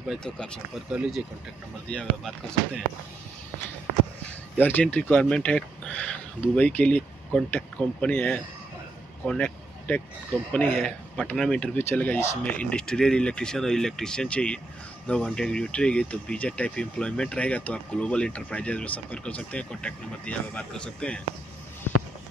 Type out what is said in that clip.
बजे तक आप संपर्क कर लीजिए, कॉन्टैक्ट नंबर दिया हुआ, बात कर सकते हैं। अर्जेंट रिक्वायरमेंट है दुबई के लिए, कॉन्टैक्ट कंपनी है, कॉनेक्टेक कंपनी है। पटना में इंटरव्यू चलेगा, जिसमें इंडस्ट्रियल इलेक्ट्रिशियन और इलेक्ट्रिशियन चाहिए। 9 घंटे की ड्यूटी रहेगी, तो visa type employment रहेगा। तो आप ग्लोबल इंटरप्राइजेज में संपर्क कर सकते हैं, कॉन्टैक्ट नंबर दिया हुआ, बात कर सकते हैं।